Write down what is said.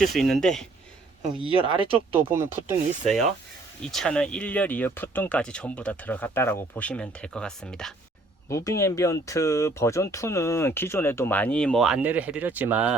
수 있는데 2열 아래쪽도 보면 풋등이 있어요. 이 차는 1열, 2열 풋등까지 전부 다 들어갔다라고 보시면 될 것 같습니다. 무빙 앰비언트 버전 2는 기존에도 많이 뭐 안내를 해드렸지만